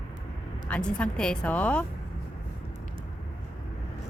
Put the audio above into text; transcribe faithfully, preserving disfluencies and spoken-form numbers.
앉은 상태에서.